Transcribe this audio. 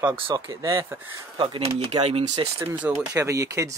Plug socket there for plugging in your gaming systems or whichever your kids